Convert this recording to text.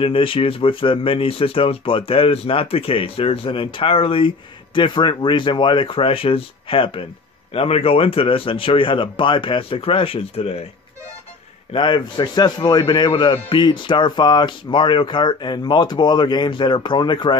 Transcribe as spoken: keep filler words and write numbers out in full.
Issues with the mini systems, but that is not the case. There's an entirely different reason why the crashes happen. And I'm gonna go into this and show you how to bypass the crashes today. And I've successfully been able to beat Star Fox, Mario Kart, and multiple other games that are prone to crash.